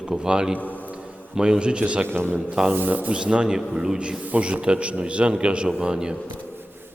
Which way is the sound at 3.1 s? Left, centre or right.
Right.